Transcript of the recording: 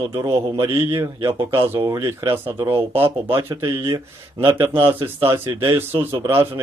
Дорогу Марії. Я показував, гугліть "Хресна дорога УПА", побачите її на 15 стацій, де Ісус зображений.